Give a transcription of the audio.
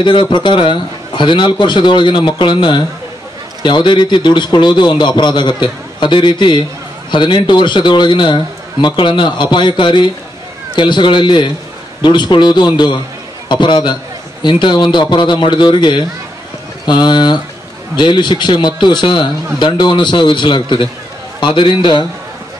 ಕಾಯ್ದೆಗಳ ಪ್ರಕಾರ 14 ವರ್ಷದೊಳಗಿನ ಮಕ್ಕಳನ್ನು ಯಾವುದೇ ರೀತಿ ದುಡಿಸ್ಕೊಳ್ಳೋದು ಒಂದು ಅಪರಾಧ ಆಗುತ್ತೆ. ಅದೇ ರೀತಿ 18 ವರ್ಷದೊಳಗಿನ ಮಕ್ಕಳನ್ನು ಅಪಾಯಕಾರಿ ಕೆಲಸಗಳಲ್ಲಿ ದುಡಿಸ್ಕೊಳ್ಳುವುದು ಒಂದು ಅಪರಾಧ. ಇಂಥ ಒಂದು ಅಪರಾಧ ಮಾಡಿದವರಿಗೆ ಜೈಲು ಶಿಕ್ಷೆ ಮತ್ತು ಸಹ ದಂಡವನ್ನು ಸಹ ವಿಧಿಸಲಾಗ್ತದೆ. ಆದ್ದರಿಂದ.